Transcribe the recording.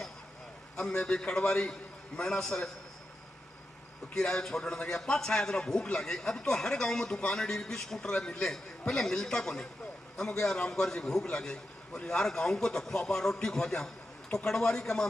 अब मैं भी कड़वारी मैणासर किराए छोड़ने लगे, पाछा आया जरा भूख लगे। अब तो हर गांव में दुकान बिस्कुट मिले, पहले मिलता को नहीं। हम गया रामकौर जी भूख लगे, बोले यार गांव को तो खुआ रोटी खो दिया। तो कड़वारी के मां।